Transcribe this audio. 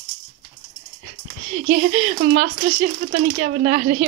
ये master chef पता नहीं क्या बना रहे हैं।